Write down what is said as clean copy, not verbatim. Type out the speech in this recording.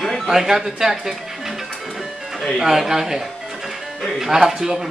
I got the tactic. I got here. I have to open.